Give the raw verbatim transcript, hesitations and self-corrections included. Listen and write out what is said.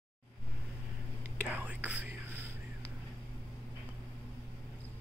Galaxies.